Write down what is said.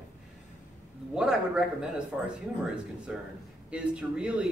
What I would recommend as far as humor is concerned is to really